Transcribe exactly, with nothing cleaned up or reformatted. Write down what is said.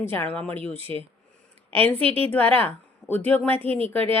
જાણવા મળ્યું છે. એનસીટી દ્વારા ઉદ્યોગમાંથી નીકળ્યા.